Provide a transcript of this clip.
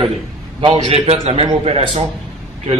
Donc, je répète la même opération que